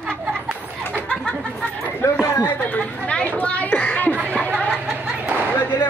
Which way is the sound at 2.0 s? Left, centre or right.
Left.